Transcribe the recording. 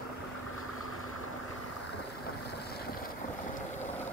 (no speech)